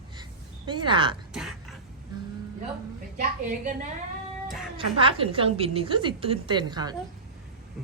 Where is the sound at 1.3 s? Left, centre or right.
Centre.